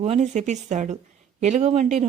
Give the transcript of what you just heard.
అని శపిస్తాడు. ఎలుగుబంటి.